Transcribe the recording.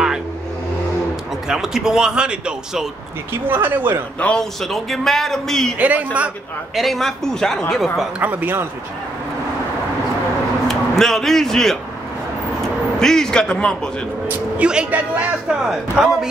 All right. Okay, I'm going to keep it 100 though. So yeah, keep it 100 with them. Don't get mad at me. It ain't my food, so I don't give a fuck. I'm going to be honest with you. Now these here, these got the mambas in them. You ate that the last time. I'm going to be